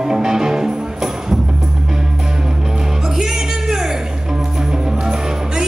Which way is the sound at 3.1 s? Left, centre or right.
Centre.